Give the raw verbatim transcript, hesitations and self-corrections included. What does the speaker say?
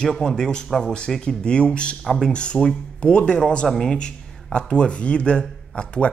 Dia com Deus para você, que Deus abençoe poderosamente a tua vida, a tua